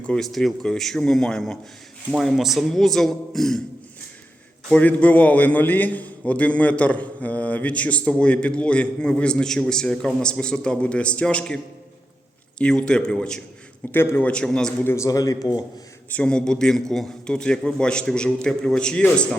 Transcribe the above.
Стрілкою. Що ми маємо? Маємо санвузол. Повідбивали нолі, 1 метр від чистової підлоги. Ми визначилися, яка в нас висота буде стяжки і утеплювача. Утеплювача в нас буде взагалі по всьому будинку. Тут, як ви бачите, вже утеплювач є ось там.